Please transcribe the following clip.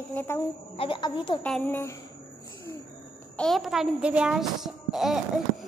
लेता हूँ। अभी तो 10 है। ए पता नहीं दिव्यांश।